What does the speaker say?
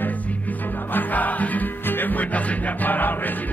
Si piso la vaca, es buena señal para recibir.